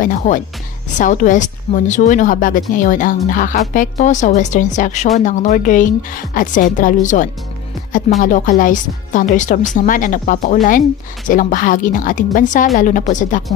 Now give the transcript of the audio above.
Panahon. Southwest monsoon o habagat ngayon ang nakakaapekto sa western section ng northern at central Luzon. At mga localized thunderstorms naman ang nagpapaulan sa ilang bahagi ng ating bansa, lalo na po sa dakong